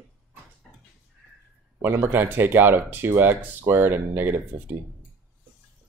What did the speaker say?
What number can I take out of 2x squared and negative 50?